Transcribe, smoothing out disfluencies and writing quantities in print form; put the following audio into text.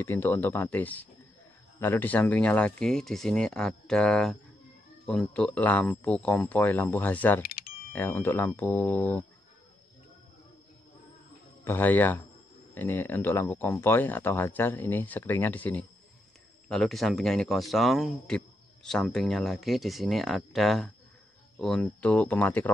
Pintu otomatis. Lalu di sampingnya lagi di sini ada untuk lampu kompoi, lampu hazard ya, untuk lampu bahaya. Ini untuk lampu kompoi atau hazard, ini sekringnya di sini. Lalu di sampingnya ini kosong, di sampingnya lagi di sini ada untuk pemati.